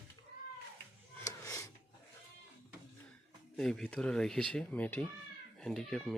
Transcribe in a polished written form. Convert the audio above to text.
এই ভিতরে রেখেছে মেয়েটি, হ্যান্ডিক্যাপ মেয়ে।